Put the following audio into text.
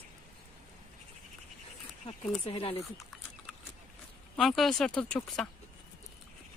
Hakkınızı helal edin. Arkadaşlar tadı çok güzel.